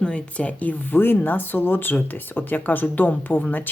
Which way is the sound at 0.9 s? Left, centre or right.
Left.